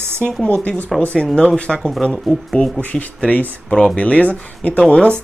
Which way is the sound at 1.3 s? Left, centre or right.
Left.